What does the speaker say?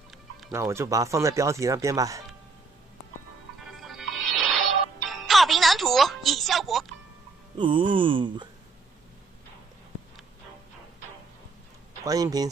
那我就把它放在标题那边吧。踏兵南土，以效果。呜，关音频。